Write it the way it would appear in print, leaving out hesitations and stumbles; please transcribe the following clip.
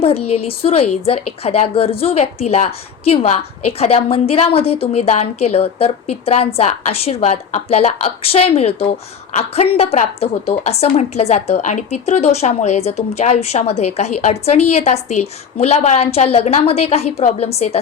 भरलेली सुरई जर एखाद्या गरजू व्यक्तीला किंवा एखाद्या मंदिरामध्ये तुम्ही दान केलं तर पितरांचा आशीर्वाद आपल्याला अक्षय मिळतो, अखंड प्राप्त होतो असं म्हटलं जातं. आणि पितृदोषामुळे जर तुमच्या आयुष्यामध्ये काही अडचणी येत असतील, मुलाबाळांच्या लग्नामध्ये काही प्रॉब्लेम्स येत